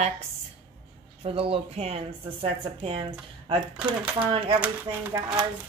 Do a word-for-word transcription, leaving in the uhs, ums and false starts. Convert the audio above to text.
For the little pins, the sets of pins. I couldn't find everything, guys.